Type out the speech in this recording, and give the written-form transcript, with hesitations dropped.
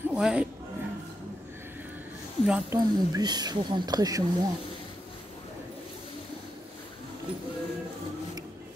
Ouais. J'attends mon bus pour rentrer chez moi.